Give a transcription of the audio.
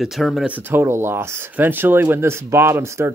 Determine it's a total loss. Eventually, when this bottom starts